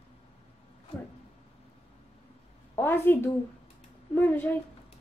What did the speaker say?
Ozzy. Mano, já.